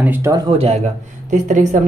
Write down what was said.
Uninstall हो जाएगा। तो इस तरीके से।